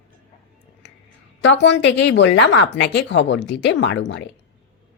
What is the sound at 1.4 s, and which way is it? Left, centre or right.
Speech, left.